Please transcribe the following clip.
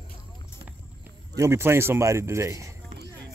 You're going to be playing somebody today.